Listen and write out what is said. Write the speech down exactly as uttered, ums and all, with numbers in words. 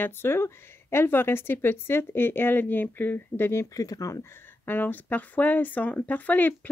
Elle va rester petite et elle devient plus, devient plus grande. Alors, parfois, sont, parfois les